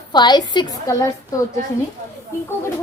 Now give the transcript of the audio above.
5-6 కలర్స్తో వచ్చేసింది. ఇంకొకటి.